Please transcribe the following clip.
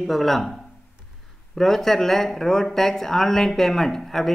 போகலாம். ப்ரௌசரில் road tax online payment அப்படின்னு.